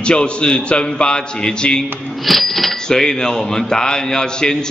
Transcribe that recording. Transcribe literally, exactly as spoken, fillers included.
就是蒸发结晶，所以呢，我们答案要先。